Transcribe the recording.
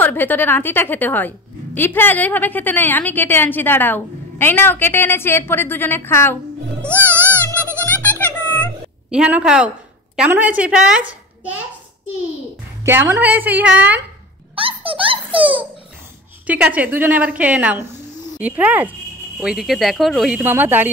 ওর ভেতরের আঁটিটা খেতে হয়। ইফরাজ ওইভাবে খেতে নেই, আমি কেটে আনছি, দাঁড়াও। এই নাও, কেটে এনেছি, এরপরে দুজনে খাও। ইহানও খাও। কেমন হয়েছে ইফরাজ? কেমন হয়েছে ইহান? ঠিক আছে, দুজনে আবার খেয়ে নাও। ইফরাজ, ওইদিকে দেখো রোহিত মামা দাঁড়িয়ে।